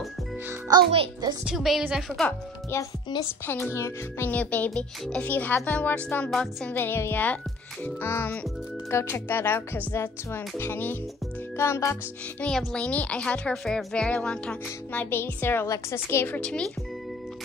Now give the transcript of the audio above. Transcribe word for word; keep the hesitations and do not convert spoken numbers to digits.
Oh wait, there's two babies I forgot. We have Miss Penny here, my new baby. If you haven't watched the unboxing video yet, um, go check that out because that's when Penny got unboxed. And we have Lainey. I had her for a very long time. My babysitter Alexis gave her to me.